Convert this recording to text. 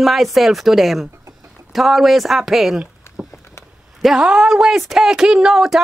Myself to them. It always happen. They always taking note.